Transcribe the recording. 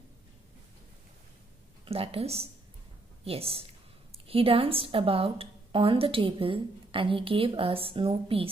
That is, yes. He danced about on the table and he gave us no peace.